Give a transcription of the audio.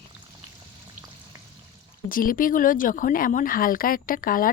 জিলিপিগুলো যখন এমন হালকা একটা কালার